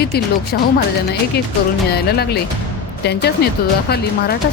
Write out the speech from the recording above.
लोक शाहू महाराजांना एक एक करून मिळायला लागले. त्यांच्याच नेतृत्वाखाली मराठा.